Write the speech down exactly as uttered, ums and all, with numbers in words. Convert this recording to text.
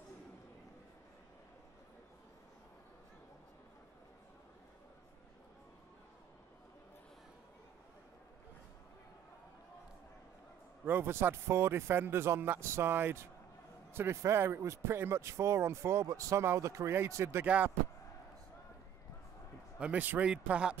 Rovers had four defenders on that side. To be fair, it was pretty much four on four, but somehow they created the gap. A misread perhaps.